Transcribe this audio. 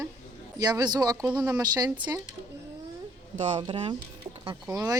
Я везу акулу на машинці? Добре. Акула.